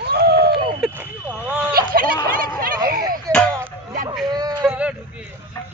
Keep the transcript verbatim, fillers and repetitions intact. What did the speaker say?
ছেড়ে দে, ছেড়ে দে, ছেড়ে দে।